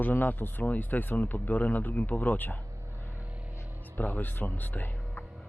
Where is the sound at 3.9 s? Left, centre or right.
Left.